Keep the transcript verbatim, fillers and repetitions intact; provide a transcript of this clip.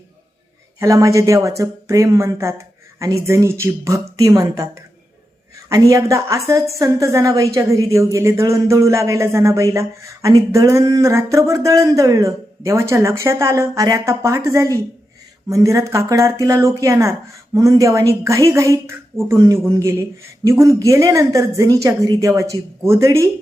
ह्याला माझ्या देवाचं प्रेम म्हणतात आणि जनीची भक्ती म्हणतात. आणि एकदा असंच संत जनाबाईच्या घरी देव गेले दळण दळू लागायला जनाबाईला, आणि दळण रात्रभर दळण दळलं. देवाच्या लक्षात आलं, अरे आता पहाट झाली, मंदिरात काकड आरतीला लोक येणार, म्हणून देवाने घाईघाईत उठून निघून गेले. निघून गेल्यानंतर जनीच्या घरी देवाची गोदडी.